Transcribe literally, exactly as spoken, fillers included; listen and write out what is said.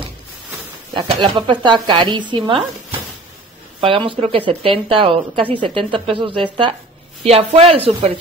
La, la papa estaba carísima. Pagamos creo que setenta o casi setenta pesos de esta. Y afuera del super.